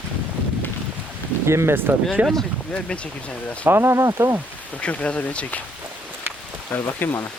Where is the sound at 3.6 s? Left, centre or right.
Right.